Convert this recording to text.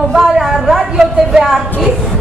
Promovarea Radio TV Artis.